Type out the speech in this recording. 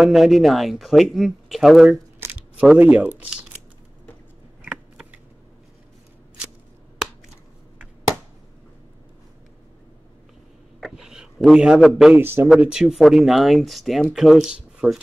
199, Clayton Keller for the Yotes. We have a base, number to 249, Stamkos for